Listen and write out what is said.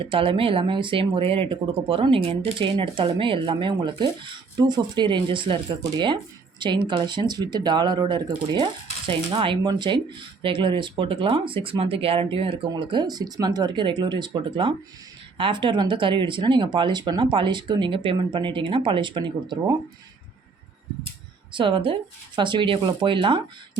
எடுத்தாலுமே எல்லாமே சேம் ஒரே ரேட்டு கொடுக்க போகிறோம். நீங்கள் எந்த செயின் எடுத்தாலுமே எல்லாமே உங்களுக்கு 250 ரேஞ்சஸில் இருக்கக்கூடிய chain collections with டாலரோடு இருக்கக்கூடிய செயின் தான். ஐம்பொன் chain regular use போட்டுக்கலாம். 6 மந்த்து கேரண்டியும் இருக்குது உங்களுக்கு. 6 மந்த் வரைக்கும் ரெகுலர் யூஸ் போட்டுக்கலாம். ஆஃப்டர் வந்து கருவிடுச்சுன்னா நீங்கள் பாலிஷ் பண்ணால் பாலிஷ்க்கு நீங்கள் பேமெண்ட் பண்ணிட்டீங்கன்னா பாலிஷ் பண்ணி கொடுத்துருவோம். ஸோ வந்து ஃபஸ்ட் வீடியோக்குள்ளே போயிடலாம்.